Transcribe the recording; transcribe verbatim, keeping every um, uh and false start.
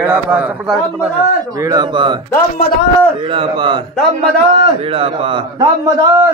बेड़ा पार, बेड़ा पार, दम मदार, बेड़ा पार, दम मदार, बेड़ा पार, दम मदार।